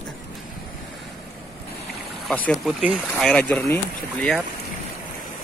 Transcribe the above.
Pasir putih, airnya jernih, bisa dilihat.